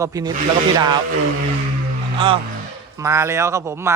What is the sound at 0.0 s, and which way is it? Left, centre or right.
Speech, centre.